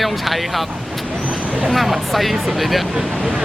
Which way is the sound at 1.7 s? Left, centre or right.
Centre.